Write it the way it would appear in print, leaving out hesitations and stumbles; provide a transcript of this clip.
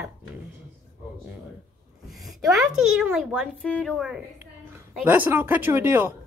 Do I have to eat only one food or? Like, Listen, I'll cut you a deal.